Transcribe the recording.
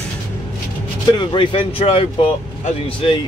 Bit of a brief intro, but as you can see,